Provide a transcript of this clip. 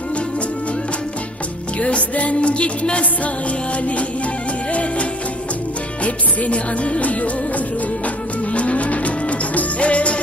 Gözden gitmez hayali, hep seni anıyorum.